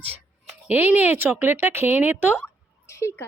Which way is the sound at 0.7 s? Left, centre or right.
Right.